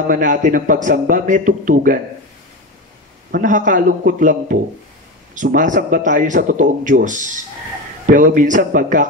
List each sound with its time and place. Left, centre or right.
0.1 s speech: right
3.3 s speech: right